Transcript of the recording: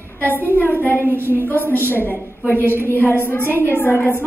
19-րդ դարի մի քիմիկոս նշել է, որ երկրի հարստության և զարգացման։